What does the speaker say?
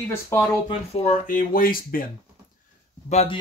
Leave a spot open for a waste bin. But the